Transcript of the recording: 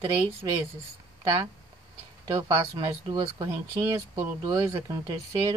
3 vezes, tá? Então, eu faço mais duas correntinhas, pulo dois aqui no terceiro.